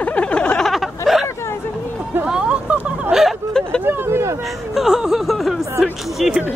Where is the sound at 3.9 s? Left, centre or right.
Right.